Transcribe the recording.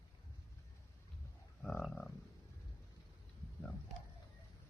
No.